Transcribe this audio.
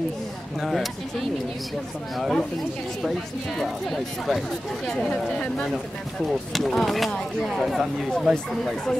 No. Open space, well, no space, but Yeah, her mum's a member. Four stories. Oh, right, yeah. So it's unusual. Most of the places.